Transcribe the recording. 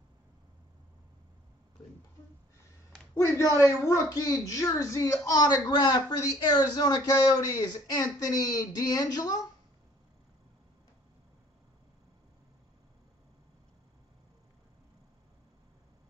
We've got a rookie jersey autograph for the Arizona Coyotes, Anthony DeAngelo.